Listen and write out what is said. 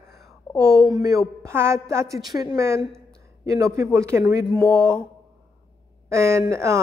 Homeopathy treatment, you know, people can read more and